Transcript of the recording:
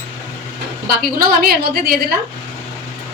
বাকিগুলোও আমি এর মধ্যে দিয়ে দিলাম।